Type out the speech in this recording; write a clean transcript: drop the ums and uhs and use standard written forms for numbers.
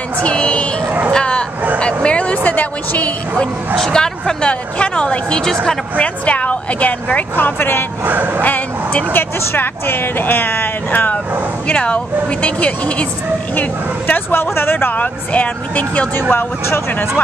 And Marilou said that when she got him from the kennel, that he just kind of pranced out, again, very confident, and didn't get distracted. And you know, we think he does well with other dogs, and we think he'll do well with children as well.